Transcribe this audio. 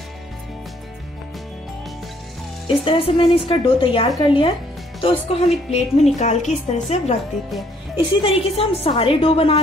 इस तरह से मैंने इसका डो तैयार कर लिया है। तो इसको हम एक प्लेट में निकाल के इस तरह से अब रख देते हैं। इसी तरीके से हम सारे डो बना।